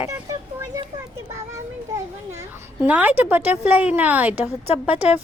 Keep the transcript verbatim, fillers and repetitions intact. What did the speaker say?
প্রজাপতি বাবা, আমি ধরবো না। না, এটা বাটারফ্লাই না, এটা হচ্ছে বাটারফ্লাই।